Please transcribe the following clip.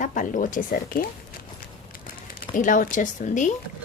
పళ్ళు వచ్చేసరికి ఇలా వచ్చేస్తుంది.